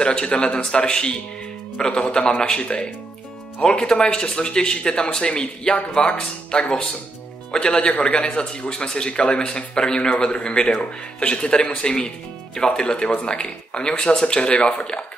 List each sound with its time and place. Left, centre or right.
0.0 s speech: left